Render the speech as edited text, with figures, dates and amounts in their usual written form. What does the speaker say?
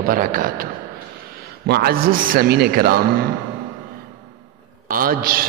वबरकातुहू। मुअज़्ज़िज़ सामीन कराम, आज।